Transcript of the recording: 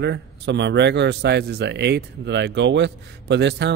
So my regular size is an 8 that I go with, but this time